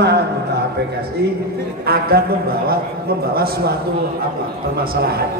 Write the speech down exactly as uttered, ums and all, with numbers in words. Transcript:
Anggota H P K S I akan membawa membawa suatu apa permasalahan.